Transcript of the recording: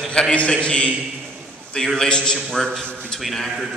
How do you think the relationship worked between actor,